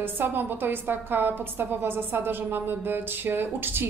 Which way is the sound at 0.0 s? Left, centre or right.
Right.